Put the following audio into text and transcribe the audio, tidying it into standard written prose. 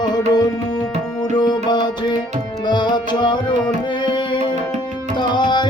নূপুর বাজে না চরণে, তাই।